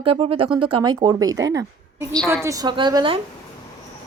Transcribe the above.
দরকার পড়বে তখন তো কামাই করবেই, তাই না? কি করছিস সকালবেলায়?